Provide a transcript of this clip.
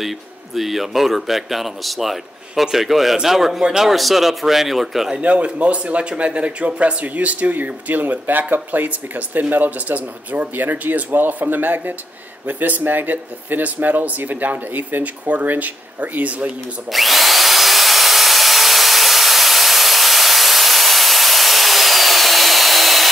The motor back down on the slide. Okay, go ahead. Now we're set up for annular cutting. I know with most electromagnetic drill press you're used to, you're dealing with backup plates because thin metal just doesn't absorb the energy as well from the magnet. With this magnet, the thinnest metals, even down to 1/8 inch, 1/4 inch, are easily usable.